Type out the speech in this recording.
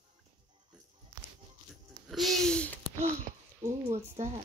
Ooh, what's that?